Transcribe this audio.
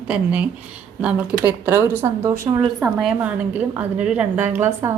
തന്നെ നമുക്കിപ്പോൾ എത്ര ഒരു സന്തോഷമുള്ളൊരു സമയമാണെങ്കിലും അതിനൊരു രണ്ടാം ക്ലാസ്.